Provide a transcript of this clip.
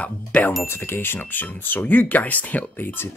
Bell notification option so you guys stay updated.